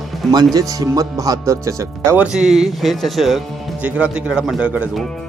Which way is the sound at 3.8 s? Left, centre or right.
Centre.